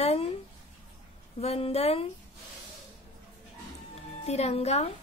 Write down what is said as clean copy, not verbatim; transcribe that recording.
वंदन, तिरंगा।